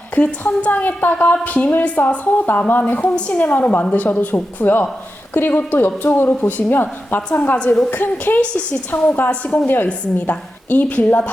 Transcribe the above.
그 천장에다가 빔을 쏴서 나만의 홈시네마로 만드셔도 좋고요. 그리고 또 옆쪽으로 보시면 마찬가지로 큰 KCC 창호가 시공되어 있습니다. 이 빌라.